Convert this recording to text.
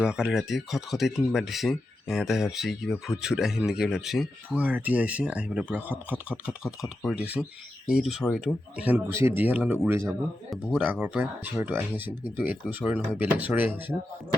যোৱাকালি ৰাতি খটখটি তিনিবাৰ দিছে। তাই ভাবছি কিবা ভূত চুত আহিল নেকি বুলি ভাবছি। পুৱা ৰাতি আহিছে, আহি পেলাই পূৰা খট খট খট খট খট খট কৰি দিছে। এইটো চৰাইটো এইখন গুচি দিয়া লালে উৰি যাব। বহুত আগৰ পৰাই চৰাইটো আহি আছিল, কিন্তু এইটো চৰাই নহয়, বেলেগ চৰাই আহিছিল।